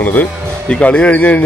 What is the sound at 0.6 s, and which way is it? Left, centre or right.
Speech, centre.